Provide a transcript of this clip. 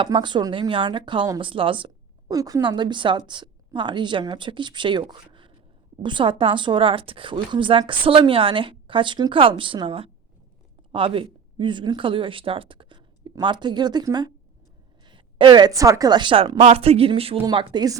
Yapmak zorundayım. Yarına kalmaması lazım. Uykumdan da bir saat harcayacağım. Yapacak hiçbir şey yok. Bu saatten sonra artık uykumuzdan kısalım yani. Kaç gün kalmış sınava? Abi 100 gün kalıyor işte artık. Mart'a girdik mi? Evet arkadaşlar, Mart'a girmiş bulunmaktayız.